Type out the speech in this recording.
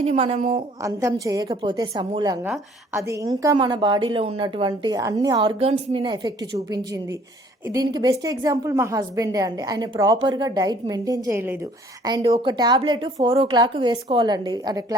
మనము అంతం చేయకపోతే సమూలంగా అది ఇంకా మన బాడీలో ఉన్నటువంటి అన్ని ఆర్గన్స్ మీద ఎఫెక్ట్ చూపించింది. దీనికి బెస్ట్ ఎగ్జాంపుల్ మా హస్బెండే అండి. ఆయన ప్రాపర్గా డైట్ మెయింటైన్ చేయలేదు. అండ్ ఒక ట్యాబ్లెట్ 4 o'clock వేసుకోవాలండి. అంటే.